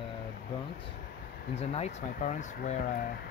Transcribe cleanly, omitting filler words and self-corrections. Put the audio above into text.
burnt. In the night, my parents were